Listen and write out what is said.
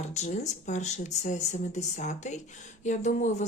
Джинс. Перший це 70-й. Я думаю, ви